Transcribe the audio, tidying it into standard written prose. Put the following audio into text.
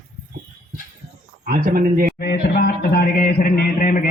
ఆచమనం సర్వార్థసాధికే శరణ్యే త్ర్యంబకే.